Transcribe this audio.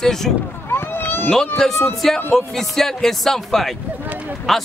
Ce jour, notre soutien officiel et sans faille à